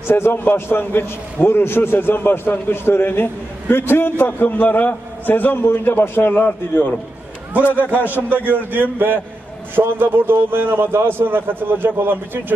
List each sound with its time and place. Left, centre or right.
0.1 s a man's voice: left
7.7 s a man's voice: right